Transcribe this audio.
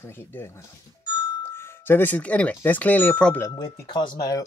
Going to keep doing that. So this is, anyway, there's clearly a problem with the Cozmo